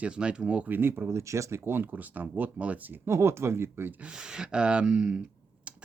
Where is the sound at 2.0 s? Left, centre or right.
Right.